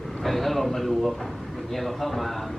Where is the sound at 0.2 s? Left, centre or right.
Centre.